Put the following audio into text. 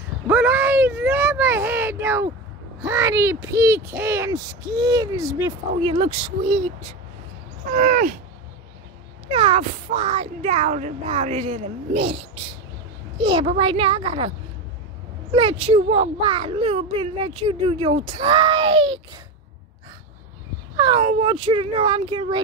But I ain't never had no honey pecan skins before. You look sweet. I'll find out about it in a minute. Yeah, but right now I gotta let you walk by a little bit, let you do your thing. I don't want you to know I'm getting ready.